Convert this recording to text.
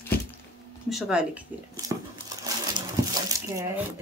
مش غالي كثير. Okay.